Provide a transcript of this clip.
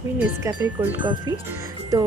Nescafe cold coffee. তো।